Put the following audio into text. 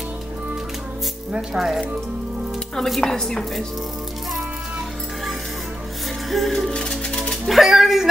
I'm gonna try it. I'm gonna give you the Steven face. Why are these